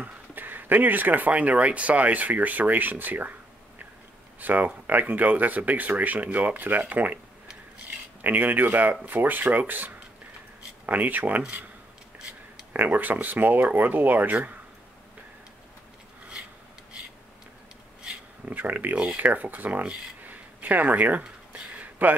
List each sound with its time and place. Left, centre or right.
0.0 s speech: right
4.4 s speech: right
8.2 s speech: right
12.7 s speech: right
18.0 s a sound: right
18.6 s speech: right
21.7 s a sound: right